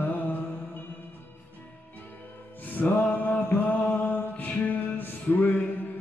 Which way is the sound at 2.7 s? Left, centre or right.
Left.